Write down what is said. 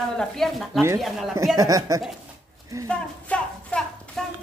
La pierna, la pierna, la piedra. Sa, sa, sa, sa.